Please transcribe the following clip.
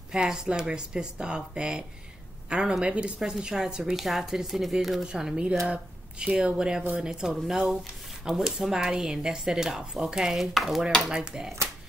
Past lover is pissed off that, I don't know, maybe this person tried to reach out to this individual, trying to meet up, chill, whatever, and they told him no, I'm with somebody, and that set it off, okay? Or whatever like that.